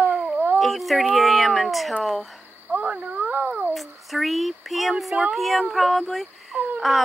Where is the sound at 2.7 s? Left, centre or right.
Right.